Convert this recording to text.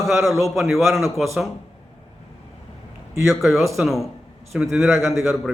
లోప నివారణ కోసం ఈ యొక్క వ్యవస్థను శ్రీమతి ఇందిరాగాంధీ గారు.